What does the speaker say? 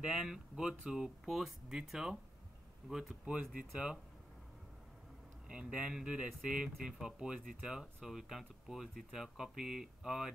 Then go to post detail, go to post detail, and then do the same thing for post detail. So we come to post detail, copy all.